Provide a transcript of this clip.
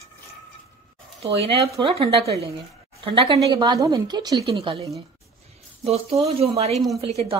तो इन्हें अब थोड़ा ठंडा कर लेंगे। ठंडा करने के बाद हम इनके छिलके निकालेंगे। दोस्तों, जो हमारे मूंगफली के